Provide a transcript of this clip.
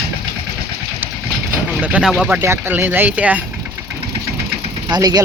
આપણે કના બાપા ટ્રેક્ટર લઈને જાય છે. હાલી ગયા.